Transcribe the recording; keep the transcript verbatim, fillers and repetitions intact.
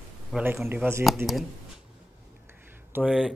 Bell আইকনটি বাজিয়ে দিবেন। তো।